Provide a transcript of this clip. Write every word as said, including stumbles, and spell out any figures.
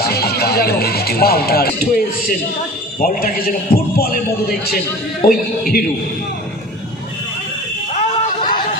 যেন বলটা হয়ে এসছেন, বলটাকে যেন ফুটবলের মতো দেখছেন ওই হিরো।